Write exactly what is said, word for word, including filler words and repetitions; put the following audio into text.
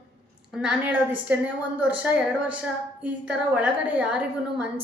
ನಾನು ಹೇಳೋದಿಷ್ಟೇ, ಒಂದು ವರ್ಷ ಎರಡು ವರ್ಷ ಈ ಥರ ಒಳಗಡೆ ಯಾರಿಗೂ ಮನ್ಸು.